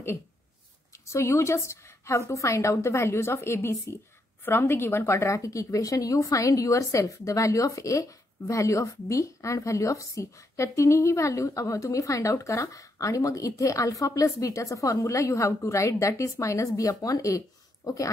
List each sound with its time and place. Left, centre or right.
1.0 s a woman's voice: left